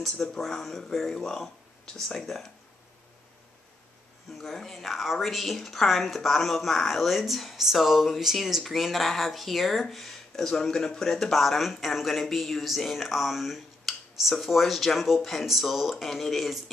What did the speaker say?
Into the brown very well, just like that. Okay. And I already primed the bottom of my eyelids. So you see this green that I have here is what I'm going to put at the bottom, and I'm going to be using Sephora's Jumbo Pencil, and it is